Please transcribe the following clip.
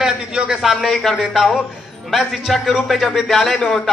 अतिथियों के सामने ही कर देता हूं। मैं शिक्षक के रूप में जब विद्यालय में होता।